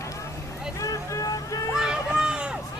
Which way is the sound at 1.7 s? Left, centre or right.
Centre.